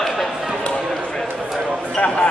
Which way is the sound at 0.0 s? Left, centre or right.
Centre.